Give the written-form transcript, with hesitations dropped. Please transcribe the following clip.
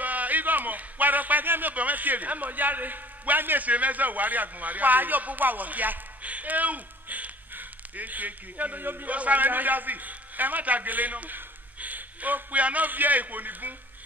Igho ọmọ, wa rhọkpa khian miẹn obọ mwẹ fi ere. Ẹmọ ya rre. Wa miẹn ese mwẹ zẹ, wa rrie agbọn, wa rrie. Wa ye obọ uwa wọ dia. Eu. Ekeke. Osa mwẹ ne u da zi, ẹmwata gele nọ. Okpia ne ọ viẹ ikhuo ni bun,